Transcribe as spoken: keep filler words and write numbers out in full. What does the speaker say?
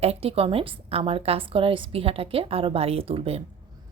একটি কমেন্টস আমার কাজ করার স্পৃহাটাকে আরও বাড়িয়ে তুলবে।